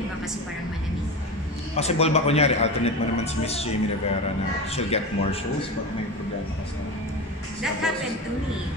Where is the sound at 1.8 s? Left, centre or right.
Centre.